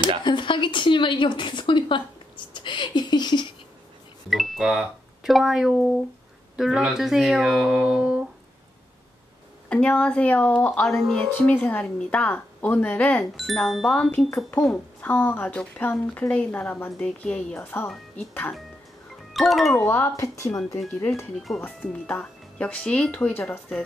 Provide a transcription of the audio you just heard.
사기치지마. 이게 어떻게 손이 많아 진짜. 구독과 좋아요 눌러주세요. 안녕하세요. 어른이의 취미생활입니다. 오늘은 지난번 핑크퐁 상어가족 편 클레이나라 만들기에 이어서 2탄 뽀로로와 패티 만들기를 데리고 왔습니다. 역시 토이저러스에서